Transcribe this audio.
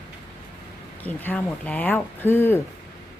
กินข้าวหมดแล้วคือ